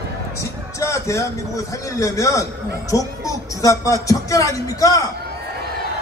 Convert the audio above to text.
진짜 대한민국을 살리려면 종북 주사파 척결 아닙니까?